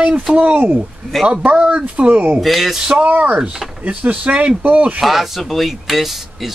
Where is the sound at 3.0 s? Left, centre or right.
Right.